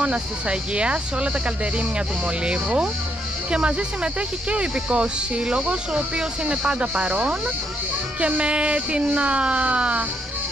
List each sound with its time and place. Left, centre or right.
0.0 s speech: right